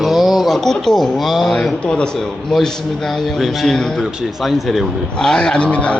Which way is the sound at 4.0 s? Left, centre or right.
Centre.